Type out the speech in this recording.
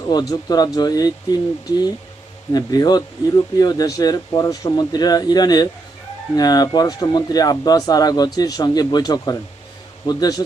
ও যুক্তরাজ্য এই তিনটি বৃহৎ ইউরোপীয় দেশের পররাষ্ট্রমন্ত্রীরা ইরানের পররাষ্ট্রমন্ত্রী আব্বাস আরাগচির সঙ্গে বৈঠক করেন। উদ্দেশ্য।